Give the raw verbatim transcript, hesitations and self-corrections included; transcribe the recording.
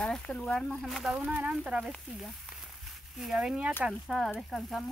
A este lugar nos hemos dado una gran travesía y ya venía cansada, descansamos.